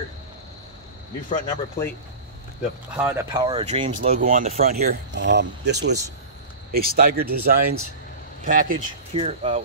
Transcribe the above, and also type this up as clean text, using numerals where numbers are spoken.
New front number plate, the Honda Power of Dreams logo on the front here. This was a Steiger Designs package here.